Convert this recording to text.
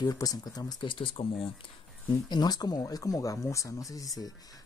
Pues encontramos que esto es como, no es como, es como gamuza, no sé si se